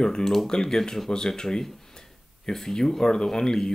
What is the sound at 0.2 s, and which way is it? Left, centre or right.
Speech, centre.